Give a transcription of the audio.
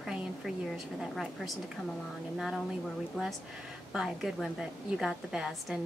Praying for years for that right person to come along, and not only were we blessed by a good one, but you got the best. And